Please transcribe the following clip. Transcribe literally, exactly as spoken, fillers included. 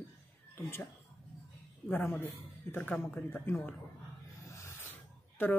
तुमच्या घरामध्ये इतर कामाकरिता इन्व्हॉल्व हो. तर.